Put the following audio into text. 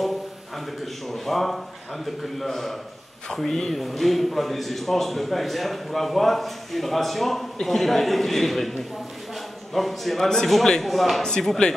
عندك الشوربه، عندك Fruits, le plat de résistance, le pain, etc., pour avoir une ration équilibrée. Équilibrée. Donc c'est la même S'il vous plaît, s'il vous plaît.